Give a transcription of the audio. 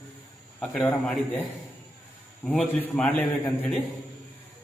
ಆ ಕಡೆ ವಾರ ಮಾಡಿದ್ದೆ, 30 ಲಿಫ್ಟ್ ಮಾಡಲೇಬೇಕಂತೇಳಿ.